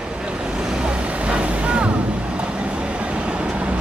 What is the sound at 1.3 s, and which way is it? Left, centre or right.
Vehicle, right.